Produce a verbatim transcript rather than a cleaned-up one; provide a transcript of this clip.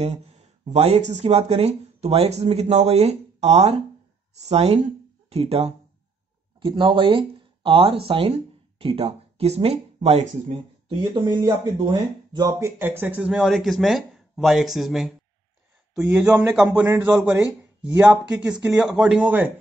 हैं। Y axis की बात करें तो वाई एक्सिस में कितना होगा ये R sine theta, कितना होगा ये R sine theta, किसमें, वाई एक्सिस में। तो ये तो मेनली आपके दो हैं जो आपके एक्स एक्सिस में और एक किसमें है, वाई एक्सिस में। तो ये जो हमने कंपोनेंट रिजॉल्व करे ये आपके किसके लिए अकॉर्डिंग हो गए,